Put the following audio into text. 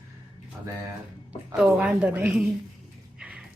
અને તો વાંધો નહીં.